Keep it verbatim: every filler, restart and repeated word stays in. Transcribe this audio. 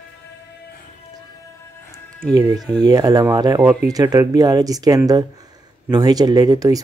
ये देखें, ये अलम आ रहा है और पीछे ट्रक भी आ रहा है जिसके अंदर नोहे चल रहे थे, तो इस।